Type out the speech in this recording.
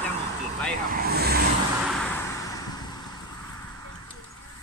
จั่งจืดไวครับ